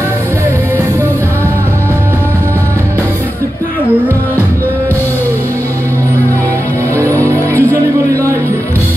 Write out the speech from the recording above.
Save your life. It's the power of love. Does anybody like it?